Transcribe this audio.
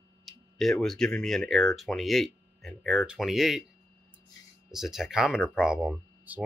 It was giving me an error 28, and error 28 is a tachometer problem. So